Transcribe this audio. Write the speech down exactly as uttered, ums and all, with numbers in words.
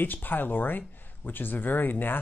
H. pylori, which is a very nasty